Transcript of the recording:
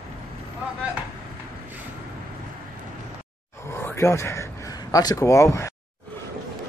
Oh God, that took a while.